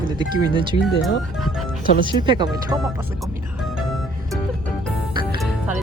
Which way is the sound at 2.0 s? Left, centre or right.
Centre.